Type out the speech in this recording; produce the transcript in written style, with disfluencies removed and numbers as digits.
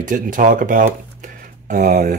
Didn't talk about.